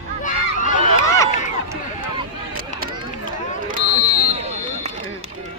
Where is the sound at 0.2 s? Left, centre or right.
Left.